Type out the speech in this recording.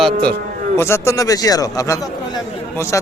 75, 75 না বেশি আরো আপনার?